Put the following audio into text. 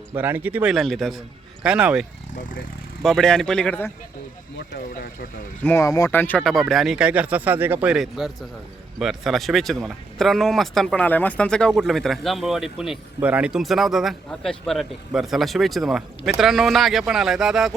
बरं, आणि किती बैल आणले आज? काय नाव आहे? बाबडे. आणि पलीकडचा? मोठा बाबडा, छोटा. मोठा आणि छोटा बाबडे. आणि काय घरचा साज आहे का पैरे आहेत? घरचा साज. बरं, चला, शुभेच्छा तुम्हाला. मित्रांनो, मस्तान पण आलाय. मस्तानचं गाव कुठलं मित्र? जांभूळवाडी, पुणे. बरं, आणि तुमचं नाव दादा? आकाश बराटे. बरं, चला, शुभेच्छा तुम्हाला. मित्रांनो, नाग्या पण आलाय. दादा.